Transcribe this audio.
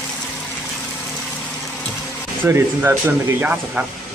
这里正在炖那个鸭子汤。